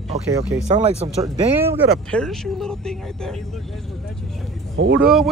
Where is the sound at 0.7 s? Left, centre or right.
Right.